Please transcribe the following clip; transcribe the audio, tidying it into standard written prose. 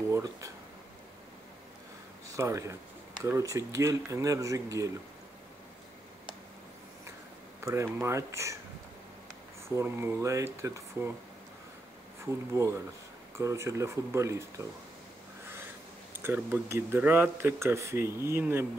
Спорт. Саргия. Короче, гель, Energy гель. Pre-match formulated for footballers. Короче, для футболистов. Карбогидраты, кофеины,